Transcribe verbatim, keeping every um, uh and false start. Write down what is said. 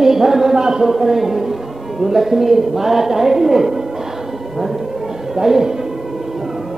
घर में वासो करेंगी। जो लक्ष्मी माया चाहेगी नहीं, हाँ चाहिए।